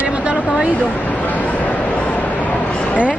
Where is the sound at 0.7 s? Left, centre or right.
Left.